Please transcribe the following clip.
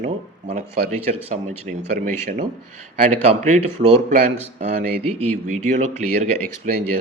మనకు ఫర్నిచర్కి సంబంధించిన information and complete floor plans అనేది ఈ వీడియోలో క్లియర్గా ఎక్స్ప్లెయిన్.